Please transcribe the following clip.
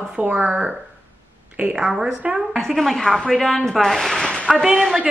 For 8 hours now. I think I'm like halfway done, but I've been in like a